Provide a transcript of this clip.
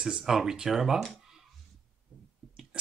Is all we care about.